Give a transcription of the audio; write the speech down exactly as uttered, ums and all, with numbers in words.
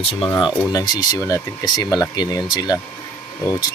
Sa mga unang sisiw natin kasi malaki na yun sila. So,